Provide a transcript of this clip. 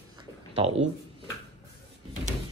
Tủ.